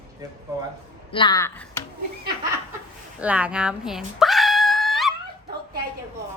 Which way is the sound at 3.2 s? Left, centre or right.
Centre.